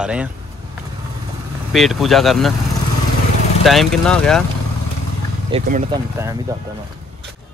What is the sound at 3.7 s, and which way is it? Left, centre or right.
Speech, centre.